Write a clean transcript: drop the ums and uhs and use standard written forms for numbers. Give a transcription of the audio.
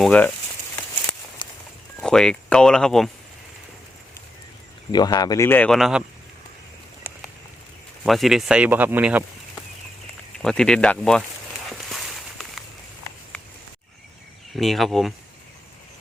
ก็ ข่อยเก่าแล้วครับผม เดี๋ยวหาไปเรื่อยๆก่อนนะครับ ว่าสิได้ใส่บ่ครับมื้อนี้ครับ ว่าสิได้ดักบ่ นี่ครับผม